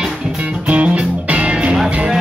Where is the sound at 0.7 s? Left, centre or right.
Right.